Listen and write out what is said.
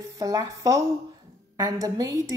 Falafel and a